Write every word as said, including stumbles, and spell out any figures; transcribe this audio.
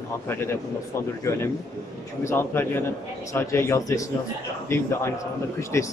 Antalya'da yapılması son derece önemli. Çünkü biz Antalya'nın sadece yaz destinasyon değil de aynı zamanda kış destinasyon.